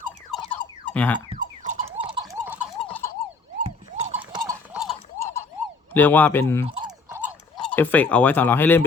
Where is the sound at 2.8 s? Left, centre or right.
Centre.